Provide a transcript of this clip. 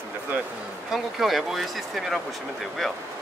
그래서 한국형 EVO의 시스템이라 보시면 되고요.